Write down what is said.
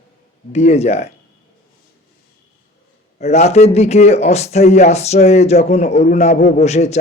দিয়ে যায়। রাতের দিকে অস্থায়ী আশ্রয়ে যখন অরুণাভ বসে।